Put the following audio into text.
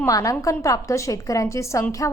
मानांकन प्राप्त शेतकऱ्यांची संख्या.